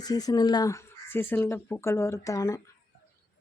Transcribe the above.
சீசனில் பூக்கள் வரும் தானே.